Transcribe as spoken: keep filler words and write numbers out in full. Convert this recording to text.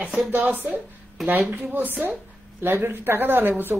Asset দেওয়া আছে, liability বলছে, লাইবিলিটি টাকা দেওয়া নাই, বলছে।